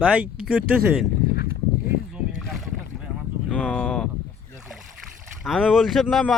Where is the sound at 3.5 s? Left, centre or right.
Centre.